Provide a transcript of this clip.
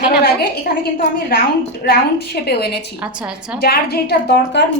ভালো লাগে। এখানে কিন্তু আমি রাউন্ড রাউন্ড শেপেও এনেছি। আচ্ছা আচ্ছা। যার যেটা দরকার।